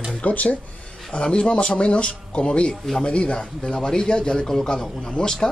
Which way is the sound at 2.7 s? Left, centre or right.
Centre.